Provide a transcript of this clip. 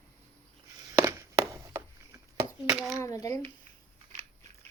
Şimdi devam edelim.